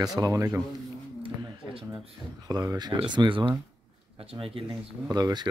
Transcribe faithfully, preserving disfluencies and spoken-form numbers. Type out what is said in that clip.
Assalomu alaykum. Nima, charchamayapsizmi? Xudoga shukur. Ismingiz nima? Charchamay keldingizmi? Xudoga shukur.